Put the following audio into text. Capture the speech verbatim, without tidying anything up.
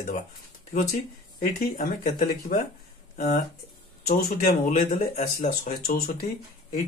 ଦେବା। ଠିକ ଅଛି, ଏଇଠି ଆମେ କେତେ ଲେଖିବା? ଚଉଷଠି ଆମେ ଓହ୍ଲେଇ ଦେଲେ ଆସିଲା ଶହେ ଚଉଷଠି। ଏଇଠି।